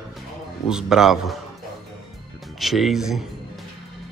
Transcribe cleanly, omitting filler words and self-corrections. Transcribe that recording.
Os Bravo. Chase.